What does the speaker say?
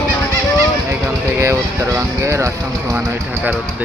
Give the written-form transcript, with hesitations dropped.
এখান থেকে উত্তরবঙ্গের অসংখ্য মানুষ ঢাকার উদ্দেশ্যে।